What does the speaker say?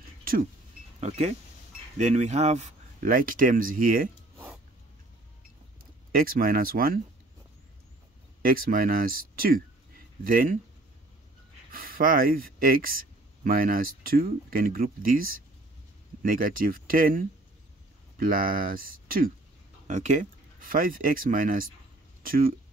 2. Okay, then we have like terms here, x minus 1, x minus 2, then 5x minus 2, you can group these, negative 10 plus 2. Okay, 5x minus 2.